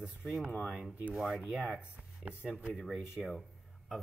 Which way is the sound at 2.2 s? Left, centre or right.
Centre.